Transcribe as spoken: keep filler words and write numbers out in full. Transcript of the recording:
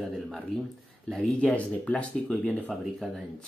Del Marlin. La hebilla es de plástico y viene fabricada en